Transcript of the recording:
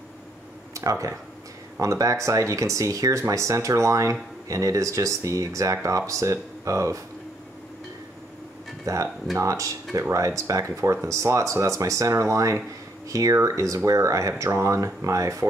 Okay, on the back side you can see here's my center line, and it is just the exact opposite of that notch that rides back and forth in the slot. So that's my center line. Here is where I have drawn my 4.